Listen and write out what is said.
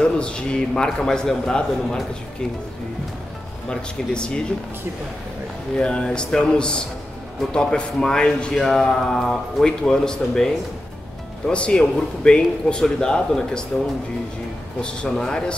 Anos de marca mais lembrada no marca de quem decide. Que bacana. Estamos no Top of Mind há 8 anos também. Então, assim, é um grupo bem consolidado na questão de concessionárias.